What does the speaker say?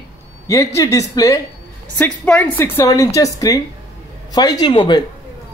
Edge display, 6.67 inches screen, 5G mobile.